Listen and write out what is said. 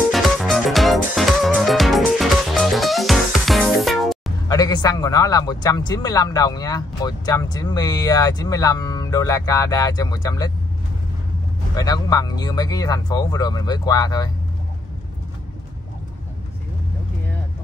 Ở đây cái xăng của nó là 195 đồng nha, 195 đô la Canada cho 100 lít. Vậy nó cũng bằng như mấy cái thành phố vừa rồi mình mới qua thôi.